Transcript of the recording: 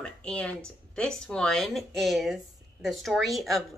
And this one is the story of